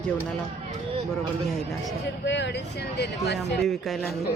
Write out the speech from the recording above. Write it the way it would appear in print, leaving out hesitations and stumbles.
जेवणाला बरोबर घ्यायला असं. ते आंबे विकायला आहेत.